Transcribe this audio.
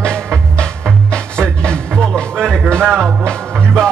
Said, you full of vinegar now, but you about